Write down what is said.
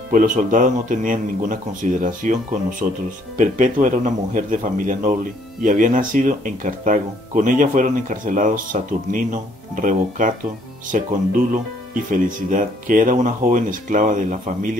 Pues los soldados no tenían ninguna consideración con nosotros. Perpetua era una mujer de familia noble y había nacido en Cartago. Con ella fueron encarcelados Saturnino, Revocato, Secundulo y Felicidad, que era una joven esclava de la familia.